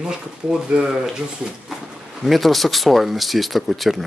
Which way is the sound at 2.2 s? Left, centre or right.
Centre.